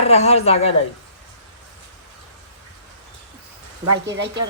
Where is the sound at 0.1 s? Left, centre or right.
Centre.